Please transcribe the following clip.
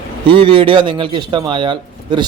ഈ വീഡിയോ നിങ്ങൾക്ക് ഇഷ്ടമായാൽ.